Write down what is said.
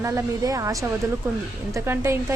మీదే ఆశ వదులుకుంది. ఇంతకంటే ఇంకా.